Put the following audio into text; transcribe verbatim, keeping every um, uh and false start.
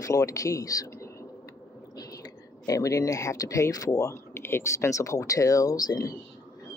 Florida Keys. And we didn't have to pay for expensive hotels and.